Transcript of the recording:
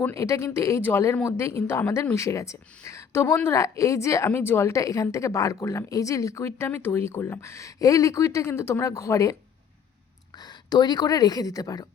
এটা কিন্তু এই জলের মধ্যেই কিন্তু আমাদের মিশে গেছে। তো বন্ধুরা, এই যে আমি জলটা এখান থেকে বার করলাম, এই যে লিকুইডটা আমি তৈরি করলাম, এই লিকুইডটা কিন্তু তোমরা ঘরে তৈরি করে রেখে দিতে পারো।